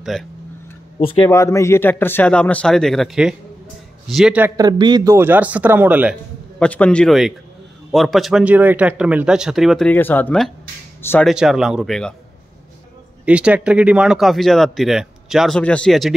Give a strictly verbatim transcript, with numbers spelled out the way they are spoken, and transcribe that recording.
है। उसके बाद में ये ट्रैक्टर शायद आपने सारे देख रखे, ये ट्रैक्टर भी दो हज़ार सत्रह मॉडल है, पचपन जीरो एक, और पचपन जीरो एक ट्रैक्टर मिलता है छतरी वतरी के साथ में साढ़े चार लाख रुपए का। इस ट्रैक्टर की डिमांड काफ़ी ज़्यादा आती रहे, चार सौ पचासी एच डी।